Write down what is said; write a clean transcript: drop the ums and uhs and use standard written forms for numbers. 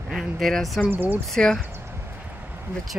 And there are some boats here which